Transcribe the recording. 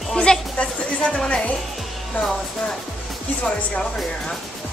He's like, Isn't that the one I ate? No, it's not. He's the one who's got over here, huh?